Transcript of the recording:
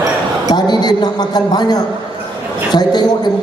Tadi dia nak makan banyak. Saya tengok dia.